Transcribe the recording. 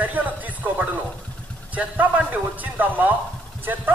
చర్యలు తీసుకోబడును. చెత్త బండి వచ్చిందమ్మా, చెత్త.